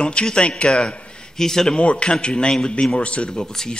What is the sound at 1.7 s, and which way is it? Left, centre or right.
Speech, left.